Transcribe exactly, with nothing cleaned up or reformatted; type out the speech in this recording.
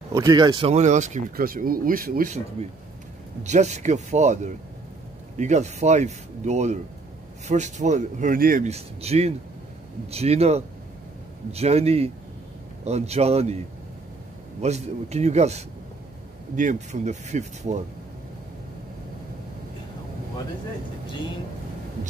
Okay, guys, so I want to ask him a question. Listen, listen to me. Jessica father, he got five daughter. First one, her name is Jean, Gina, Jenny, and Johnny. What's the, can you guess name from the fifth one? What is it? Jean?